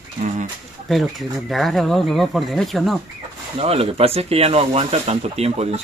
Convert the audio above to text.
Pero que me agarre dolor por derecho, no. No, lo que pasa es que ya no aguanta tanto tiempo de un